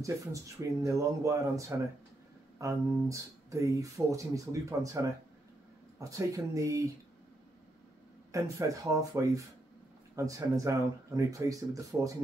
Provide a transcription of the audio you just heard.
The difference between the long wire antenna and the 40 metre loop antenna. I've taken the end-fed half wave antenna down and replaced it with the 40